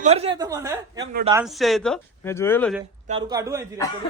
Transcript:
ખબર છે તમને, એમનો ડાન્સ છે એ તો મેં જોયેલો છે. તારું કાઢું અહીંથી record.